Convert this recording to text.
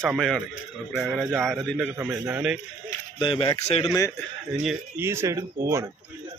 സമയമാണ് പ്രയാഗ്രാജ് ആരതിന്റെ ഒക്കെ സമയം. ഞാൻ ബാക്ക് സൈഡിൽ നിന്ന് ഇനി ഈ സൈഡിൽ പോവാണ്.